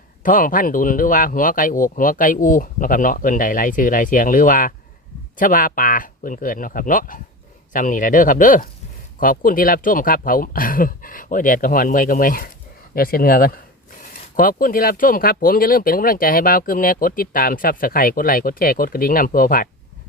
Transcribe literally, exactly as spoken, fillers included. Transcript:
ท่องพันดุลหรือว่าหัวไก่โอกหัวไก่อูเนาะครับเนาะเอิ้นใดหลายชื่อหลายเสียงหรือว่า ชบาป่าเพิ่นเกิดเนาะครับเนาะ ซ้ำนี่แหละเด้อครับเด้อ ขอบคุณที่รับชมครับเผา โอ้ยแดดก็หอนเมื่อยก็เมื่อย เดี๋ยวเส้นเหงื่อกัน ขอบคุณที่รับชมครับ ผมอย่าลืมเป็นกำลังใจให้บ่าวกึมแน่กดติดตาม subscribe กดไลค์กดแชร์กดกระดิ่งนำเพื่อผัด